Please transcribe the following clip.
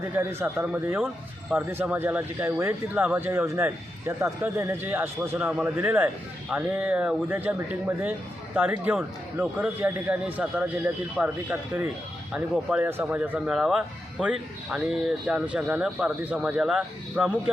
अधिकारी सातारमध्ये येऊन पारधी समाजाला जी काही वैयक्तिक लाभाच्या योजना आहेत त्या तात्काळ देण्याचे आश्वासन आम्हाला दिलेलं आहे आणि उद्याच्या मिटिंगमध्ये तारीख घेऊन लवकरच या ठिकाणी सातारा जिल्ह्यातील पारधी, कातकरी आणि गोपाळ या समाजाचा मेळावा होईल आणि त्या अनुषंगानं पारधी समाजाला प्रामुख्याने.